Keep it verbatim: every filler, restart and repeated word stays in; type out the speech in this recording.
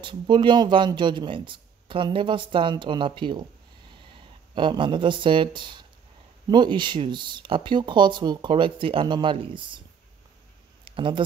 Bullion van judgment can never stand on appeal. Um, another said, no issues. Appeal courts will correct the anomalies. Another